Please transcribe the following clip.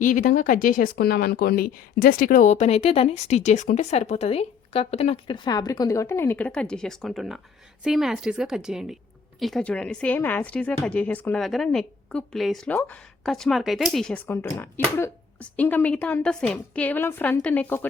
ఈ విధంగా కట్ చేసేసుకున్నాం అనుకోండి, జస్ట్ ఇక్కడ ఓపెన్ అయితే దాన్ని స్టిచ్ చేసుకుంటే సరిపోతుంది. కాకపోతే నాకు ఇక్కడ ఫ్యాబ్రిక్ ఉంది కాబట్టి నేను ఇక్కడ కట్ చేసేసుకుంటున్నా. సేమ్ యాస్టీస్గా కట్ చేయండి. ఇక్కడ చూడండి, సేమ్ యాస్టీస్గా కట్ చేసేసుకున్న దగ్గర నెక్ ప్లేస్లో కచ్ మార్క్ అయితే తీసేసుకుంటున్నా. ఇప్పుడు ఇంకా మిగతా అంతా సేమ్, కేవలం ఫ్రంట్ నెక్ ఒకటి.